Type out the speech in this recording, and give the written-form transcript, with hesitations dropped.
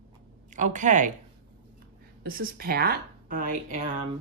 Okay, this is Pat. I am